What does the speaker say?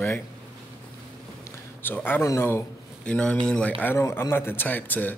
Right? So I don't know, you know what I mean? Like, I'm not the type to